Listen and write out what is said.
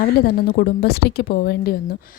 രാവിലെ തന്നെ ഒന്ന് കുടുംബശ്രീക്ക് പോവേണ്ടി വന്നു.